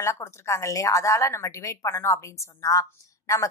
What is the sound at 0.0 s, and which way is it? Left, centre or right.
A woman's voice, left.